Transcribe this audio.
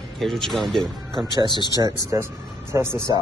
Here's what you're gonna do. Come test this out.